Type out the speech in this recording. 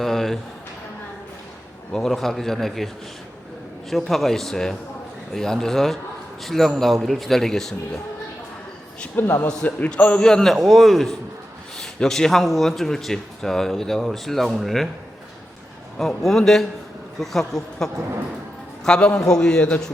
먹으러 가기 전에 이렇게 소파가 있어요. 여기 앉아서 신랑 나오기를 기다리겠습니다. 10분 남았어요. 어, 여기 왔네. 오, 역시 한국은 좀 일찍. 자, 여기다가 우리 신랑 오늘 오면 돼. 그 갖고 가방은 거기에다 주고.